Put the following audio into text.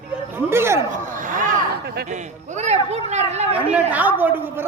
வண்டிக்கார மாமா. குதிரையை பூட்டினாரு இல்ல. என்ன டா போட்டு கூப்பிடுற?